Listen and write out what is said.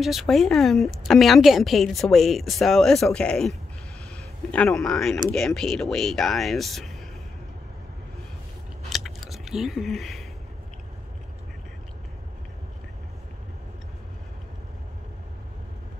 Just waiting. I mean, I'm getting paid to wait, so it's okay. I don't mind. I'm getting paid to wait, guys. Yeah.